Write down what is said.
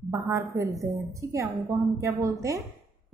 बाहर खेलते हैं, ठीक है, उनको हम क्या बोलते हैं?